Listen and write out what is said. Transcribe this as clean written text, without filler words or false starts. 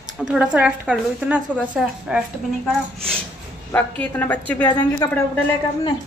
थोड़ा सा रेस्ट कर लूँ, इतना सुबह से रेस्ट भी नहीं करा। बाकी इतने बच्चे भी आ जाएंगे कपड़े वपड़े लेकर अपने।